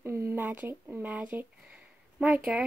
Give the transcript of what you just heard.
Magic, magic marker.